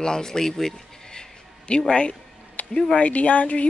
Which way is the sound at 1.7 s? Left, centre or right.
Left.